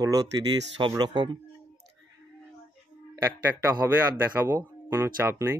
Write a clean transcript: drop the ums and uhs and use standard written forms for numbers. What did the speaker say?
16, 30 সব রকম। একটা একটা হবে আর দেখাবো, কোনো চাপ নেই।